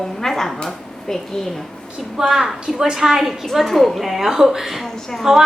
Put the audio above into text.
น่าจะอ่านว่าเฟกี้เนอะ คิดว่าใช่ คิดว่าถูกแล้ว ใช่ใช่ เพราะว่า